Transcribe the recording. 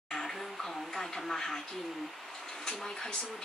เรื่องของการทำมาหากิน ที่ไม่ค่อยสู้